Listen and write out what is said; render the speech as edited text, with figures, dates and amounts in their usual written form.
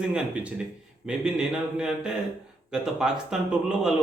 అనిపించింది. మేబీ నేను అనుకునే అంటే గత పాకిస్తాన్ టూర్లో వాళ్ళు